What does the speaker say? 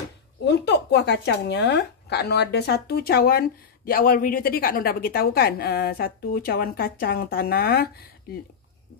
Untuk kuah kacangnya, Kak Noh ada satu cawan. Di awal video tadi Kak Noh dah bagi tahu kan, satu cawan kacang tanah.